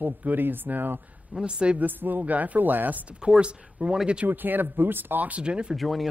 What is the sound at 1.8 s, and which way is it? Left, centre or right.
Speech, right.